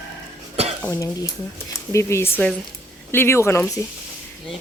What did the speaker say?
เอาอันยังดีบีบีสวยรีวิวขนมสิ นี่